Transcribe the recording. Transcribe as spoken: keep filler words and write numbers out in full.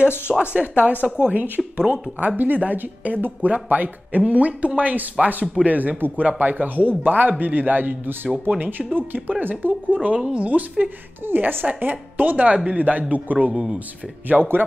É só acertar essa corrente e pronto, a habilidade é do Kurapika. É muito mais fácil, por exemplo, o Kurapika roubar a habilidade do seu oponente do que, por exemplo, o Chrollo Lucilfer, e essa é toda a habilidade do Chrollo Lucilfer. Já o Kurapika